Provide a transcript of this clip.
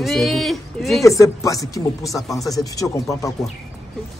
Oui. Je ne sais pas ce qui me pousse à penser à cette fille. Tu ne comprends pas quoi.